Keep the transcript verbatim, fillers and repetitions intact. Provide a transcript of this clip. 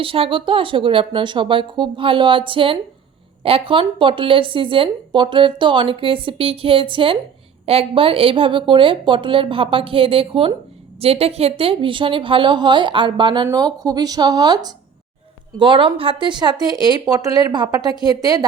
স্বাগত। আশা করি আপনারা সবাই খুব ভালো আছেন। এখন পটলের সিজন, পটলের তো অনেক রেসিপি খেয়েছেন। একবার এইভাবে করে পটলের ভাপা খেয়ে দেখুন, যেটা খেতে ভীষণই ভালো হয় আর বানানো খুবই সহজ। গরম ভাতের সাথে এই পটলের ভাপাটা খেতে।